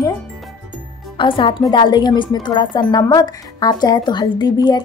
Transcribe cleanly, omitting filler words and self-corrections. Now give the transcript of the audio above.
और साथ में डाल देंगे हम इसमें थोड़ा सा नमक। आप चाहे तो हल्दी भी ऐड।